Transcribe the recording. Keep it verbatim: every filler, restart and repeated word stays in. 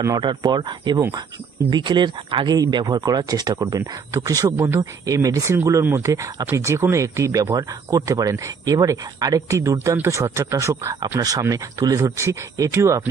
নটার পর এবং বিকেলের আগেই ব্যবহার করার চেষ্টা করবেন। তো কৃষক বন্ধু, এই মেডিসিনগুলোর মধ্যে আপনি যে কোনো একটি ব্যবহার করতে পারেন। এবারে আরেকটি দুর্দান্ত ছত্রাকনাশক আপনার সামনে তুলে ধরছি, এটিও আপনি।